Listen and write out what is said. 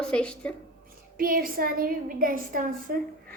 Seçtim. Bir efsanevi bir destansı.